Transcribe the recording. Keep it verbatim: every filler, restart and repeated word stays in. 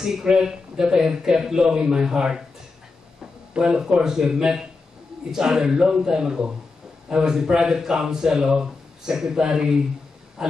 Secret that I have kept long in my heart. Well, of course, we have met each other long time ago. I was the private counsel of Secretary.